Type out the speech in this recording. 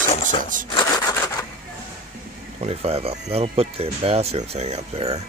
Some sense. 25 up. That'll put the bathroom thing up there.